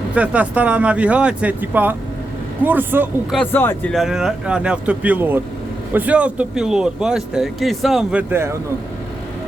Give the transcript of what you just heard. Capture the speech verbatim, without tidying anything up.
Це та стара навігація, типа курсоуказатель, а не, а не автопілот. Ось автопілот, бачите, який сам веде. Воно.